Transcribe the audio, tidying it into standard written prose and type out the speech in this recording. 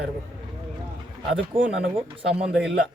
ಇರಬೇಕು. ಅದಕ್ಕೂ ನನಗೂ ಸಂಬಂಧ ಇಲ್ಲ.